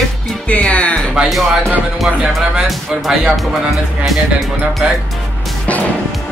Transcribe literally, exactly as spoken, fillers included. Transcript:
पीते हैं। तो भाइयों आज मैं बनूंगा कैमरामैन और भाई आपको बनाना सिखाएंगे डलगोना पैक।